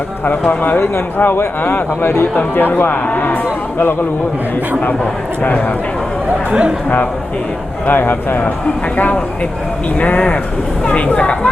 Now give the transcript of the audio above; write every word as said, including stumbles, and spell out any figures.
ถ่ายละครมาเฮ้ยเงินเข้าเว้ยอ่าทำอะไรดีเติมเกมดีกว่าอ่าก็เราก็รู้อย่างนี้ครับผมใช่ครับ ครับ โอเค ได้ครับใช่ครับ อาเก้าในปีหน้าเพลงจะกลับมา